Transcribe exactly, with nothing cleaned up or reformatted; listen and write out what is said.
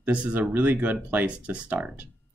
this is a really good place to start.